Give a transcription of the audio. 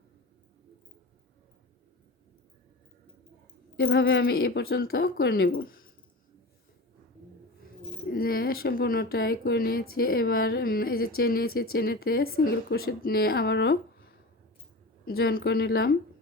এভাবে আমি এ পর্যন্ত করে নেব। যে সম্পূর্ণটাই করে নিয়েছি। এবার এই যে চেন নিয়েছি, চেনেতে সিঙ্গেল ক্রোশেট নিয়ে আবারও জয়েন করে নিলাম।